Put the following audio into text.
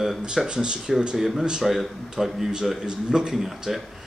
Receptionist, security, administrator type user is looking at it.